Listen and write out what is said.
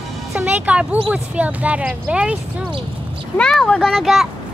To make our boo-boos feel better very soon. Now we're gonna get